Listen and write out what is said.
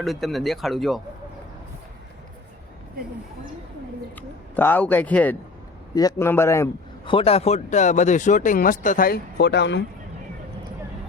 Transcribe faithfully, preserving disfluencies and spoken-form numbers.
તમને દેખાડું જો. તો આવું કંઈક છે, એક નંબર. અહીં ફોટા ફોટા બધું શૂટિંગ મસ્ત થાય ફોટાનું.